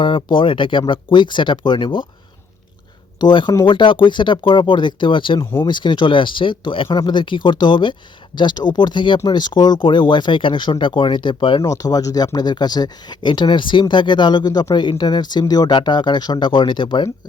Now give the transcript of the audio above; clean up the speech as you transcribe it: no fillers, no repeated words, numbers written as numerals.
করার পর এটাকে আমরা quick set up করে নেব। তো এখন মোবাইলটা quick set up করার পর দেখতে পাচ্ছেন হোম স্ক্রিনে চলে আসছে। তো এখন আপনাদের কি করতে হবে, জাস্ট উপর থেকে আপনার স্ক্রল করে ওয়াইফাই কানেকশনটা করে নিতে পারেন, অথবা যদি আপনাদের কাছে ইন্টারনেট সিম থাকে তাহলে কিন্তু আপনার ইন্টারনেট সিম দিয়েও ডাটা কানেকশনটা করে নিতে পারেন।